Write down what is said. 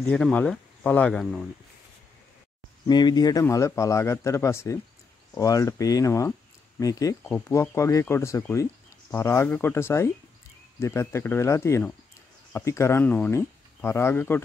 විදිහට මල පලා ගන්න ඕනේ. මේ විදිහට මල පලා ගත්තට පස්සේ ඔයාලට පේනවා මේකේ කොපුවක් වගේ කොටසකුයි පරාග කොටසයි දෙපැත්තකට වෙලා තියෙනවා. අපි කරන්න ඕනේ පරාග.